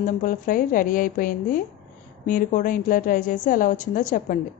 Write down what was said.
దుంపల fry ready అయిపోయింది. మీరు కూడా ఇంట్లో ట్రై చేసి ఎలా వచ్చిందో చెప్పండి.